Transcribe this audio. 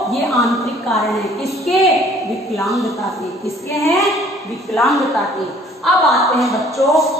ये आंतरिक कारण है। किसके? विकलांगता के। किसके हैं? विकलांगता के। अब आते हैं बच्चों।